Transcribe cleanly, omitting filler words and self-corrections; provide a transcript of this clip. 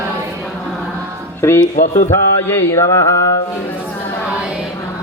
శ్రీ వసుధాయై నమః.